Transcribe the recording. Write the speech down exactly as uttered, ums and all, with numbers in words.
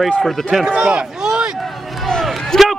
Race for the tenth spot. Let's go,